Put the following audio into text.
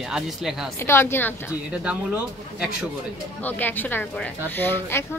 আজিজ লেখা আছে। এটা অরিজিনালটা। জি, এটার দাম হলো 100 করে। ওকে, 100 টাকা করে। তারপর এখন।